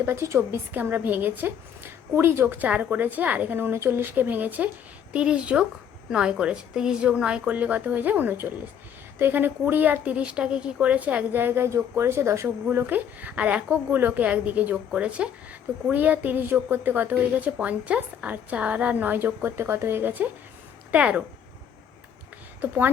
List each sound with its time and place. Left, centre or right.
0.0 s a woman's voice: right
12.7 s a woman's voice: right
22.6 s a woman's voice: right